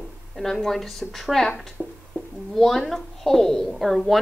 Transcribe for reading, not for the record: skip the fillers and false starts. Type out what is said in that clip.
And I'm going to subtract one whole, or 1